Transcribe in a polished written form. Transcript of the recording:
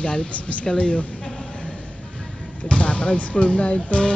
Galit si Piskaloy oh. Nagta-transform na ito.